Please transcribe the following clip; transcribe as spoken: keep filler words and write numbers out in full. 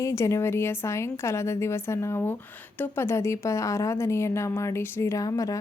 ಜನವರಿಯ ಸಾಯಂಕಾಲದ ದಿವಸ ನಾವು ತುಪ್ಪದ ದೀಪ ಆರಾಧನೆಯನ್ನು ಮಾಡಿ ಶ್ರೀರಾಮರ.